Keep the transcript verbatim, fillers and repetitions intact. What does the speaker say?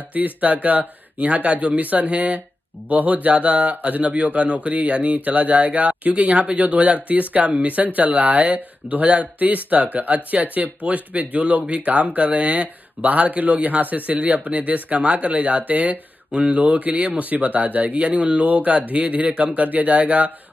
तीस तक यहाँ का जो मिशन है बहुत ज़्यादा अजनबियों का नौकरी यानी चला जाएगा, क्योंकि यहाँ पे जो दो हज़ार तीस का मिशन चल रहा है, दो हज़ार तीस तक अच्छे अच्छे पोस्ट पे जो लोग भी काम कर रहे हैं, बाहर के लोग यहाँ से सैलरी अपने देश कमा कर ले जाते हैं, उन लोगों के लिए मुसीबत आ जाएगी। यानी उन लोगों का धीरे धीरे कम कर दिया जाएगा।